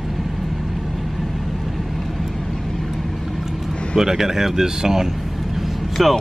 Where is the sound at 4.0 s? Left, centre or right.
Centre.